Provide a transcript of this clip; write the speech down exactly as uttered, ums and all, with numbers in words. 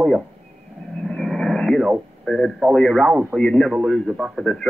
You? You know, it'd follow you around so you'd never lose the back of the